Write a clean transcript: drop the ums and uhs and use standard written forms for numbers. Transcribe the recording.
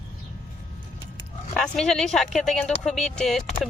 পাঁচমিশালি শাক খেতে কিন্তু খুবই টেস্ট, খুবই।